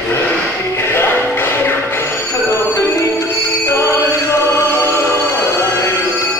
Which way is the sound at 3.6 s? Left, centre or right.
Left.